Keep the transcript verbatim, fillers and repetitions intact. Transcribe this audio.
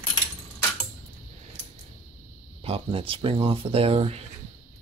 Popping that spring off of there.